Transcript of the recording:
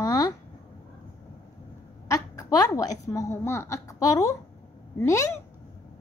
أكبر، وإثمهما أكبر من.